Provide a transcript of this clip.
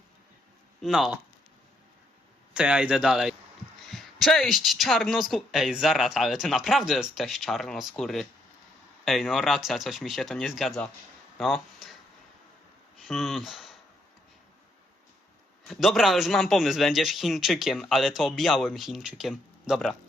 No. To ja idę dalej. Cześć, czarnoskóry. Ej, zaraz, ale ty naprawdę jesteś czarnoskóry. Ej, no racja, coś mi się to nie zgadza. No. Dobra, już mam pomysł, będziesz Chińczykiem, ale to białym Chińczykiem. Dobra.